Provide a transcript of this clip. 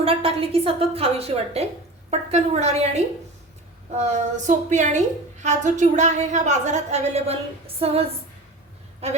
तोंडात टाकली की सतत खावीशी वाटते, पटकन होणारी आणि सोपी. आणि हा जो चिवडा आहे हा बाजारात अवेलेबल, सहज.